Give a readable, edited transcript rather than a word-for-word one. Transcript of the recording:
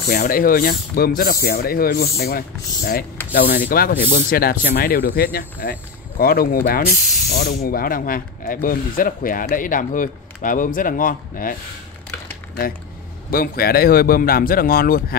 Khỏe và đẫy hơi nhá, bơm rất là khỏe và đẫy hơi luôn. Đây các bác này. Đấy, đầu này thì các bác có thể bơm xe đạp, xe máy đều được hết nhá. Đấy, có đồng hồ báo nhé, có đồng hồ báo đàng hoàng. Đấy, bơm thì rất là khỏe, đẫy đàm hơi và bơm rất là ngon. Đấy. Đây, bơm khỏe đẫy hơi, bơm đàm rất là ngon luôn.